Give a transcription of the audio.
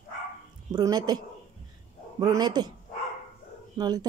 Brunete. Brunete. No le.